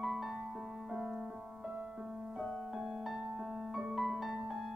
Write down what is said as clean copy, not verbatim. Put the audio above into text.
(no speech)